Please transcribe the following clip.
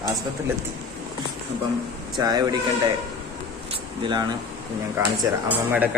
ആസ്പത്രിയിലെത്തി. അപ്പം ചായ കുടിക്കേണ്ട ഇതിലാണ്. ഞാൻ കാണിച്ചു തരാം. അമ്മമ്മയുടെ.